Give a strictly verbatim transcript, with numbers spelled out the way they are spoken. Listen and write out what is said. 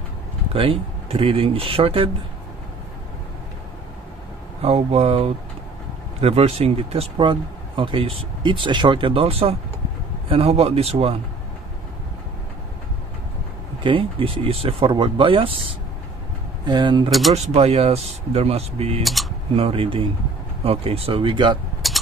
Okay, the reading is shorted. How about reversing the test prod? Okay, it's, it's a shorted also. And how about this one? Okay, this is a forward bias, and reverse bias, there must be no reading. Okay, so we got